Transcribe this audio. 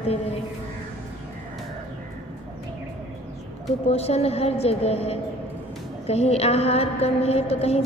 रहे। कुपोषण हर जगह है, कहीं आहार कम है तो कहीं।